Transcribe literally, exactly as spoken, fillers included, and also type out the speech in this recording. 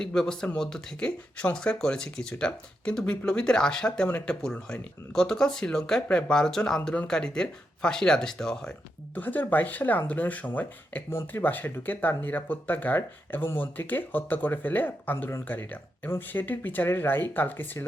ব্যবস্থার মধ্য থেকে সংস্কার করেছে কিছুটা, কিন্তু বিপ্লবীদের আশা তেমন একটা পূরণ হয়নি। গতকাল শ্রীলঙ্কায় প্রায় বারো জন আন্দোলনকারীদের ফাঁসির আদেশ দেওয়া হয়। দু হাজার বাইশ সালে আন্দোলনের সময় এক মন্ত্রী বাসায় ঢুকে তার নিরাপত্তা গার্ড এবং মন্ত্রীকে হত্যা করে ফেলে আন্দোলনকারীরা, এবং সেটির বিচারের রায় কালকে শ্রীলঙ্কা।